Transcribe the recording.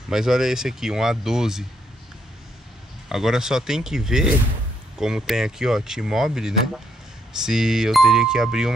Mas olha esse aqui, um A12. Agora só tem que ver, como tem aqui, ó, T-Mobile, né? Se eu teria que abrir.